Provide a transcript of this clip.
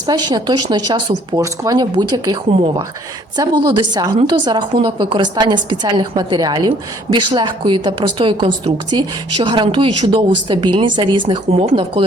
Забезпечення точного часу впорскування в будь-яких умовах. Це було досягнуто за рахунок використання спеціальних матеріалів, більш легкої та простої конструкції, що гарантує чудову стабільність за різних умов навколо.